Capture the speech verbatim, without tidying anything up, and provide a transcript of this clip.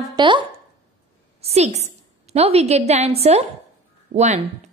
After six. Now we get the answer one.